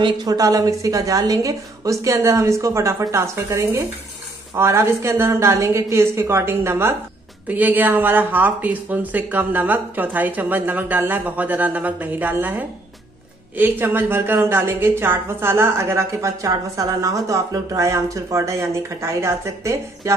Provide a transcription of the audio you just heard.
एक छोटा वाला मिक्सी का जार लेंगे, उसके अंदर हम इसको फटाफट ट्रांसफर करेंगे। और अब इसके अंदर हम डालेंगे टेस्ट के अकॉर्डिंग नमक। तो ये गया हमारा हाफ टी स्पून से कम नमक, चौथाई चम्मच नमक डालना है, बहुत ज़्यादा नमक नहीं डालना है। 1 चम्मच भरकर हम डालेंगे चाट मसाला। अगर आपके पास चाट मसाला ना हो तो आप लोग ड्राई आमचूर पाउडर यानी खटाई डाल सकते हैं, या।